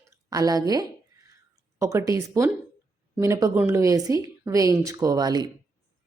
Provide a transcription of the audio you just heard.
అలాగే 1 tea spoon మినపగుండ్లు వేసి వేయించుకోవాలి.